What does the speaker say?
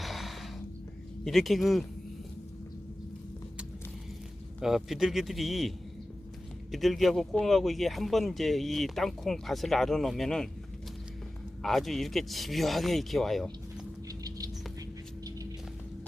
이렇게 비둘기들이 비둘기하고 꽁하고 이게 한번 이제 이 땅콩 밭을 알아 놓으면은 아주 이렇게 집요하게 이렇게 와요.